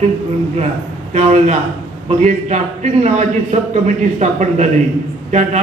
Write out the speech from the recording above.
त्यावेळेला मग एक ड्राफ्टिंग नावाची सब कमिटी स्थापन झाली. त्या.